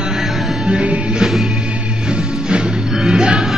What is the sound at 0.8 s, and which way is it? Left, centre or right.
Music, right.